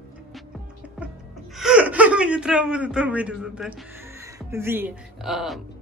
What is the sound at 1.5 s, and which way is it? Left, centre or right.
Speech, centre.